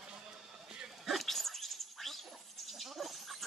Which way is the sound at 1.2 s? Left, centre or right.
Centre.